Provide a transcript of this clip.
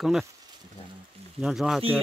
Koob na. Nco ntsoov hais tias.